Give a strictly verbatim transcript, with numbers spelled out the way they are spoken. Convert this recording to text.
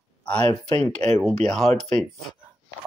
I think it will be a hard feat.